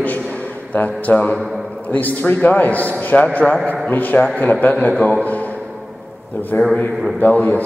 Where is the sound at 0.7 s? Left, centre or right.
Left.